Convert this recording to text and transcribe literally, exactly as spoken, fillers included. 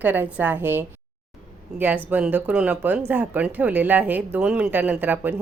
करायचं आहे. गॅस बंद करून आपण झाकण ठेवलेलं आहे. दोन मिनटानंतर आपण.